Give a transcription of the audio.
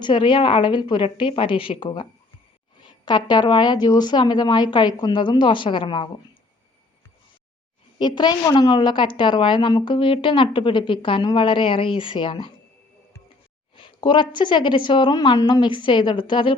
ചെറിയ അളവിൽ പുരട്ടി പരീക്ഷിക്കുക. കറ്റാർവാഴ ജ്യൂസ് അമിതമായി കഴിക്കുന്നതും ദോഷകരമാകും. ഇത്രയും ഗുണങ്ങളുള്ള കറ്റാർവാഴ നമുക്ക് വീട്ടിൽ നട്ടുപിടിപ്പിക്കാനും വളരെയേറെ ഈസിയാണ്. കുറച്ച് ചകിരിച്ചോറും മണ്ണും മിക്സ് ചെയ്തെടുത്ത് അതിൽ